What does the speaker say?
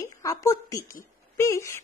আপত্তি কি? বেশ।